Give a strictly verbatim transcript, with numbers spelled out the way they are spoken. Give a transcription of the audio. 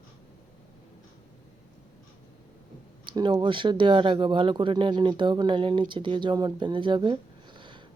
অবশ্যই দেওয়ার আগে ভালো করে নেড়ে নিতে হবে, নাহলে নিচে দিয়ে জমাট বেঁধে যাবে।